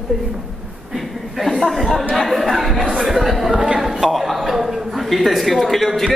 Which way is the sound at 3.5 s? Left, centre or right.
Right.